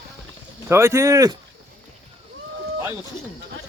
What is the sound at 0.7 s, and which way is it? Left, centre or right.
Speech, centre.